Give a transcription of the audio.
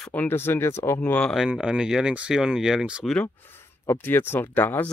Und es sind jetzt auch nur eine Jährlingsfee und eine Jährlingsrüde. Ob die jetzt noch da